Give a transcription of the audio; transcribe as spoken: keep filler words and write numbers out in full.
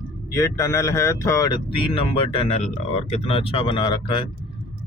ये टनल है थर्ड, तीन नंबर टनल, और कितना अच्छा बना रखा है।